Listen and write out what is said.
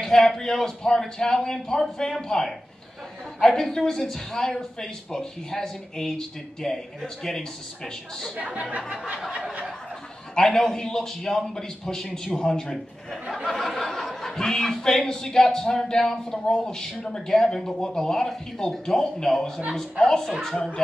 Caprio is part Italian, part vampire. I've been through his entire Facebook. He hasn't aged a day, and it's getting suspicious. I know he looks young, but he's pushing 200. He famously got turned down for the role of Shooter McGavin, but what a lot of people don't know is that he was also turned down.